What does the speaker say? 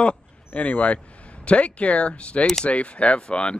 Anyway, take care, stay safe, have fun.